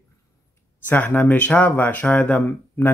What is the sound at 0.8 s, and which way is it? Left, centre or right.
Speech, left.